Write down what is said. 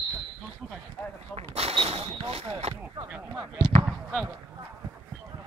No słuchaj. Ja tu mam, ja.